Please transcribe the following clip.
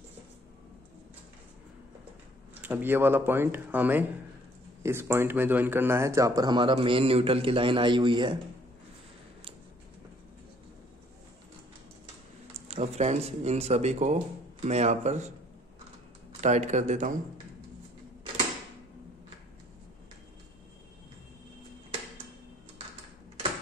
अब ये वाला पॉइंट हमें इस पॉइंट में ज्वाइन करना है जहाँ पर हमारा मेन न्यूट्रल की लाइन आई हुई है। अब फ्रेंड्स इन सभी को मैं यहाँ पर टाइट कर देता हूँ।